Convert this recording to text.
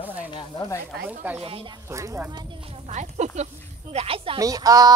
Ở đây nè, ở đây ông lấy cây ông sủi lên. Phải rải sao? Mi.